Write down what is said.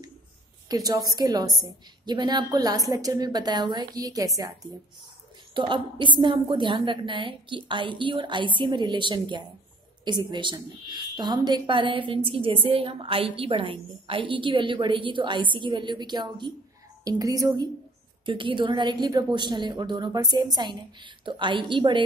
Kirchhoff's के law से। ये मैंने आपको लास्ट लेक्चर में बताया हुआ है कि ये कैसे आती है। तो अब इसमें हमको ध्यान रखना है कि IE और IC में रिलेशन क्या है इस इक्वेशन में। तो हम देख पा रहे हैं फ्रेंड्स कि जैसे हम IE बढ़ाएंगे, IE की वैल्यू बढ़ेगी तो IC की वैल्यू भी क्या होगी, इंक्रीज होगी, क्योंकि ये दोनों डायरेक्टली प्रोपोर्शनल है और दोनों पर सेम साइन है। तो IE बढ़ेगा।